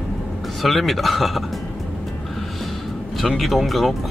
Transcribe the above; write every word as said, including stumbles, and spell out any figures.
설렙니다. 전기도 옮겨놓고.